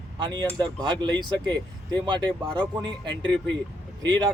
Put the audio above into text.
આની અંદર ભાગ લઈ શકે તે માટે બાળકોની entry fee free.